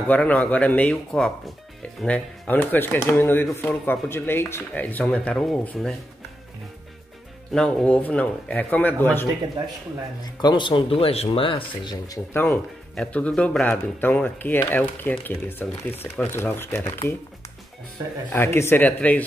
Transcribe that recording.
Agora não, agora é meio copo, né? A única coisa que eles diminuíram foi o copo de leite, eles aumentaram o ovo, né? Não, o ovo não. É como é duas. A manteiga é 10 colheres, né? Como são duas massas, gente, então é tudo dobrado. Então aqui é o que aqui, Alessandro? Quantos ovos que era aqui? Aqui seria 3.